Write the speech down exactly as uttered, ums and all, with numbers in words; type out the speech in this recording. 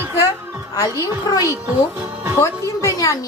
Alin Croicu, Cotin Beniamin.